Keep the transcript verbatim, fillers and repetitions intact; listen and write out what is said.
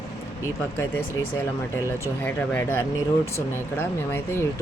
ఈ పక్క అయితే శ్రీశైలం అటు వెళ్ళొచ్చు, హైదరాబాద్, అన్ని రూట్స్ ఉన్నాయి ఇక్కడ. మేమైతే ఇటు.